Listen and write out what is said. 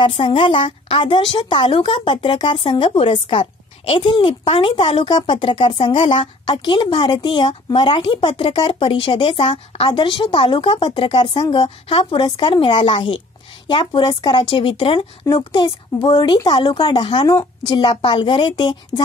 संघाला आदर्श तालुका पत्रकार संघ पुरस्कार. येथील निपाणी तालुका पत्रकार संघाला अखिल भारतीय मराठी पत्रकार परिषदेचा आदर्श तालुका पत्रकार संघ हा पुरस्कार मिळाला आहे. या पुरस्काराचे वितरण नुकतेच बोर्डी, तालुका डहाणू, जिल्हा पालघर येथे.